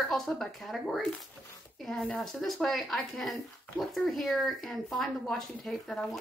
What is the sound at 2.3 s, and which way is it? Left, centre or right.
Speech, centre.